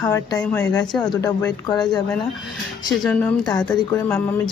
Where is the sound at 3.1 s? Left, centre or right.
Centre.